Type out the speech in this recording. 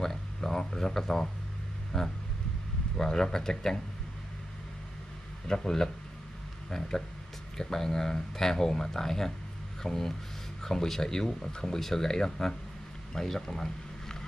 Bạn đó, rất là to ha, và rất là chắc chắn, rất là lực. Các bạn tha hồ mà tải ha, không bị sợ yếu, không bị sợ gãy đâu ha. Máy rất là mạnh.